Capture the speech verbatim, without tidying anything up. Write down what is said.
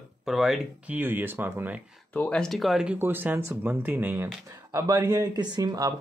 Provide की हुई है स्मार्टफोन में, तो S D card की कोई सेंस बनती नहीं है। अब बारी है कि सिम आपको।